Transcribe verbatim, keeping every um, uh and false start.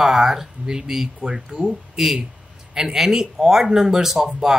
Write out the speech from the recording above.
Bar will be equal to A, and any odd numbers of bar.